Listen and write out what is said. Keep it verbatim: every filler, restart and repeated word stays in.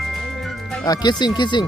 Uh, kissing, kissing.